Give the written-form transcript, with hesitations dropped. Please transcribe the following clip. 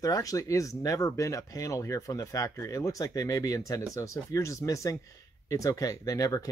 There actually is never been a panel here from the factory. It looks like they may be intended so. So if you're just missing, it's okay. They never came.